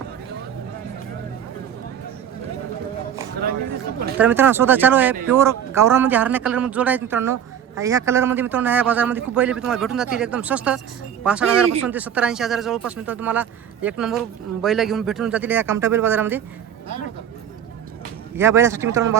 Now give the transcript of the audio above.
तर मित्रांनो, सौदा चालू आहे. प्युअर गावरामध्ये हरण्या कलरमध्ये जोड आहेत मित्रांनो. ह्या कलरमध्ये मित्रांनो, ह्या बाजारामध्ये खूप बैल तुम्हाला भेटून जातील एकदम स्वस्त. 65,000पासून ते 70-80 हजार जवळपास मित्रांनो, तुम्हाला एक नंबर बैल घेऊन भेटून जातील ह्या कामठा बैल बाजारामध्ये. या बैलासाठी मित्रांनो.